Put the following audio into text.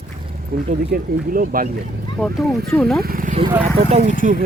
উল্টো দিকের এইগুলো বালি আছে। কত উঁচু না? এই এতটা উঁচু।